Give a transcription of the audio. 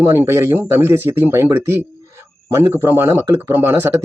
சீமானின் பெயரையும் தமிழ் தேசியத்தையும் பயன்படுத்தி மண்ணுக்கு புறம்பான, மக்களுக்கு புறம்பான, சட்டத்தின்.